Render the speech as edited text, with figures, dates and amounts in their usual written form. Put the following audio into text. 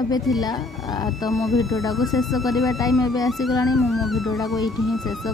ଏବେ ଥିଲା। ତ ମୋ ଭିଡ଼ିଓଟାକୁ ଶେଷ କରିବା ଟାଇମ୍ ଏବେ ଆସିଗଲାଣି। ମୁଁ ମୋ ଭିଡ଼ିଓଟାକୁ ଏଇଠି ହିଁ ଶେଷ।